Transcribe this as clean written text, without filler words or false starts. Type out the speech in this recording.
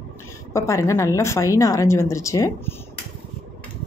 இப்போ பாருங்கள், நல்லா ஃபைனாக அரைஞ்சி வந்துருச்சு.